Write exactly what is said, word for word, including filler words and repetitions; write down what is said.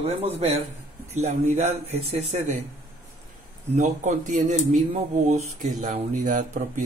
Podemos ver, la unidad S S D no contiene el mismo bus que la unidad propietaria.